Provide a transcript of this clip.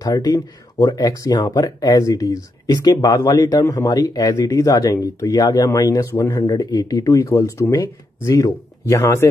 13 और x यहाँ पर as it is. इसके बाद वाली टर्म हमारी as it is आ जाएंगी, तो ये आ गया -182 इक्वल्स टू में 0। यहाँ से।